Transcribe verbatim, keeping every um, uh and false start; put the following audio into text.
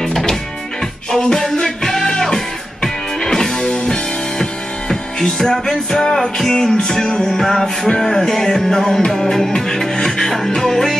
Oh, when the girls. 'Cause I've been talking to my friend. No, no, I know.